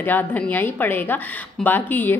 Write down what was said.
हरा धनिया ही पड़ेगा, बाकी ये।